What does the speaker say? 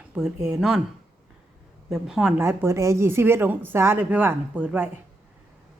เปิดแอร์นอน แบบฮ้อนหลายเปิดแอร์21องศาเลยพี่ว่าน่ะเปิดไว้